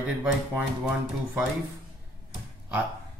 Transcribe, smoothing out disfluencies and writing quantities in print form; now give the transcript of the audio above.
By 0.125।